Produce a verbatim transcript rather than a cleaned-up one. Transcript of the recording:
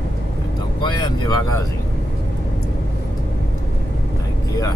Então correndo devagarzinho. Aqui, ó.